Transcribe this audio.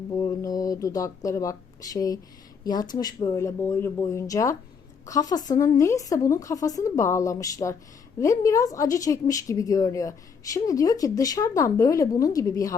Burnu, dudakları bak şey yatmış böyle boylu boyunca. Kafasının neyse bunun kafasını bağlamışlar ve biraz acı çekmiş gibi görünüyor. Şimdi diyor ki dışarıdan böyle bunun gibi bir